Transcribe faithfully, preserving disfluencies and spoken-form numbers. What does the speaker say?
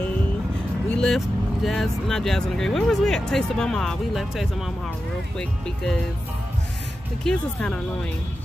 We left Jazz, not Jazz on the Green. Where was we at? Taste of Omaha. We left Taste of Omaha real quick because the kids is kind of annoying.